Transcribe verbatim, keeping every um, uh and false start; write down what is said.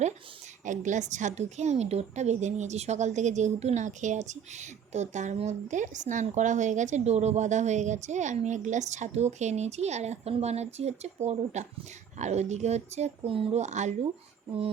এক গ্লাস ছাতু খেয়ে আমি ডোরটা বেঁধে নিয়েছি। সকাল থেকে যেহেতু না খেয়ে আছি, তো তার মধ্যে স্নান করা হয়ে গেছে, ডোরও বাঁধা হয়ে গেছে, আমি এক গ্লাস ছাতুও খেয়ে নিয়েছি। আর এখন বানাচ্ছি হচ্ছে পরোটা। আর ওইদিকে হচ্ছে কুমড়ো আলু।